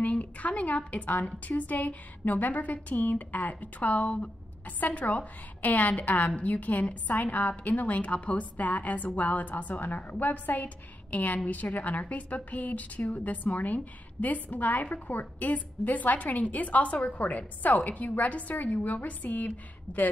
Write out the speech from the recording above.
Coming up, it's on Tuesday, November 15th at 12 Central, and you can sign up in the link. I'll post that as well. It's also on our website, and we shared it on our Facebook page too this morning. This live training is also recorded. So if you register, you will receive the